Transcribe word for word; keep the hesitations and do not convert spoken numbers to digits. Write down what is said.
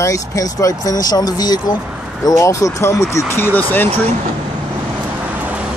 Nice pinstripe finish on the vehicle. It will also come with your keyless entry.